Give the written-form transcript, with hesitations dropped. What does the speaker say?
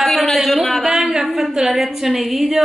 In una giornata. Mukbang, ha fatto la reazione ai video.